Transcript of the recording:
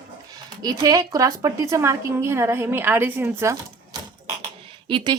इथे क्रॉसपट्टीचं मार्किंग घेणार आहे मी 2.5 इंच. इथे.